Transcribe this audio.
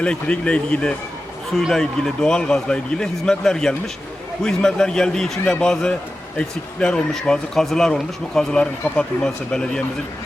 Elektrikle ilgili, suyla ilgili, doğalgazla ilgili hizmetler gelmiş. Bu hizmetler geldiği için de bazı eksiklikler olmuş, bazı kazılar olmuş. Bu kazıların kapatılması belediyemizin.